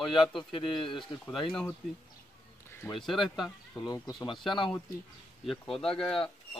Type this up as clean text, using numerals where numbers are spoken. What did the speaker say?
और या तो फिर इसकी खुदाई ना होती, वैसे रहता तो लोगों को समस्या ना होती। ये खोदा गया।